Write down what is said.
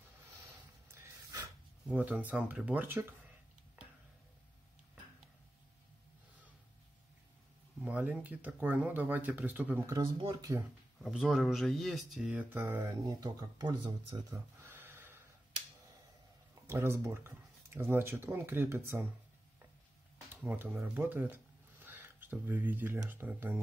Вот он сам приборчик. Маленький такой. Ну, давайте приступим к разборке. Обзоры уже есть, и это не то, как пользоваться, это разборка. Значит, он крепится. Вот он работает, чтобы вы видели, что это не